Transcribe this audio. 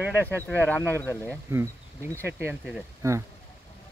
ಕೆಳಗಡೆ ಸೇತುವೆ ರಾಮನಗರದಲ್ಲಿ ಲಿಂಗಶೆಟ್ಟಿ ಅಂತಿದೆ. ಹಾಂ.